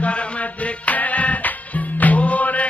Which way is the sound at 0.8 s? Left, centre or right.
Left.